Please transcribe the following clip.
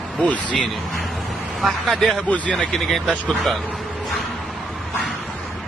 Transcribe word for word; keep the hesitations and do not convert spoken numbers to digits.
Buzine. Mas cadê a buzina que ninguém tá escutando?